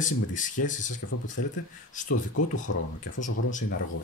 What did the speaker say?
Με τη σχέση σας και αυτό που θέλετε στο δικό του χρόνο. Και αυτός ο χρόνος είναι αργός.